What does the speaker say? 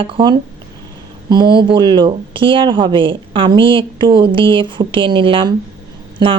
এখন? মৌ বলল, কি আর হবে, আমি একটু দিয়ে ফুটিয়ে নিলাম, না।